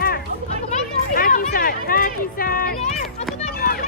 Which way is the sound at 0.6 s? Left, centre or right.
Left.